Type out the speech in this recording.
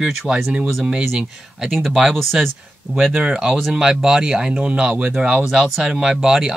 Spiritualized, and it was amazing. I think the Bible says, whether I was in my body, I know not. Whether I was outside of my body,